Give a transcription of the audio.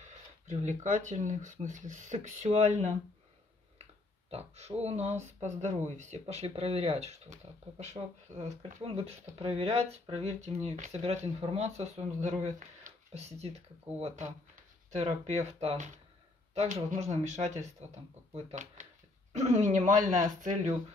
Привлекательных, в смысле сексуально. Так, что у нас по здоровью? Все пошли проверять что-то. Пошел Скорпион будет что-то проверять. Проверьте мне, собирать информацию о своем здоровье. Посетит какого-то терапевта. Также, возможно, вмешательство там какое-то минимальное с целью.